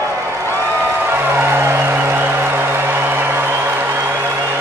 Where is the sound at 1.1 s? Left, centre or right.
Right.